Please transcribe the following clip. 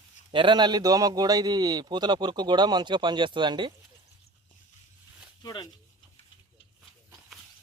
ఎర్రనల్లి దోమకు కూడా ఇది పూతల పురుకు కూడా మంచిగా పనిచేస్తుందండి. చూడండి.